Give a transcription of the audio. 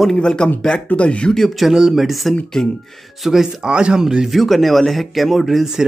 Morning, welcome back to the YouTube channel Medicine King. So guys, आज हम review करने वाले हैं केमोड्रिल सिरप।